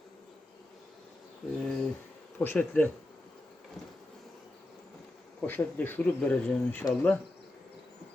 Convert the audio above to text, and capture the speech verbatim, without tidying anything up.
Ee, poşetle poşetle şurup vereceğim inşallah.